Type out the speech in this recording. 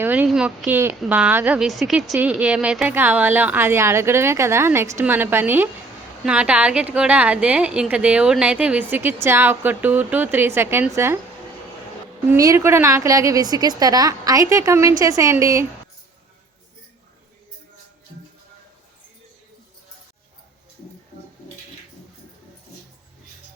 దేవునికి మొక్కి బాగా విసిగిచ్చి ఏమైతే కావాలో అది అడగడమే కదా నెక్స్ట్ మన పని. నా టార్గెట్ కూడా అదే. ఇంకా దేవుడిని అయితే విసిగిచ్చా ఒక 2 to 3 seconds. మీరు కూడా నాకులాగే విసిగిస్తారా? అయితే కమెంట్ చేసేయండి.